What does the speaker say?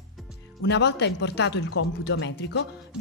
Una volta importato il computo metrico,